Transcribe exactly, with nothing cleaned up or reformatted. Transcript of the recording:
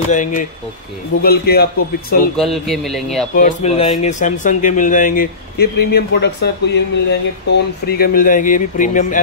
जाएंगे। Okay. Google के आपको पिक्सल गूगल के मिलेंगे आपको, बड्स मिल जाएंगे, सैमसंग के मिल जाएंगे। ये प्रीमियम प्रोडक्ट्स आपको ये मिल जाएंगे, टोन फ्री के मिल जाएंगे, ये भी प्रीमियम।